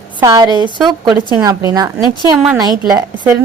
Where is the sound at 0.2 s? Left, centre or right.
Centre.